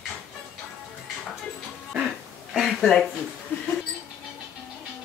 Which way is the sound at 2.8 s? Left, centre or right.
Centre.